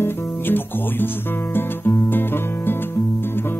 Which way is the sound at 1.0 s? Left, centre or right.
Left.